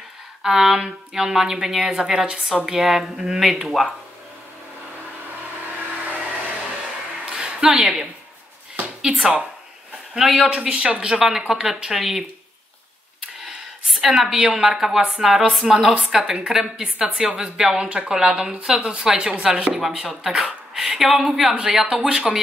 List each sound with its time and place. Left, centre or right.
0.4 s a woman's voice: centre
7.2 s a sound: centre
9.0 s speech: centre
10.1 s speech: centre
10.4 s speech: centre
11.2 s a woman's voice: centre
13.8 s a woman's voice: centre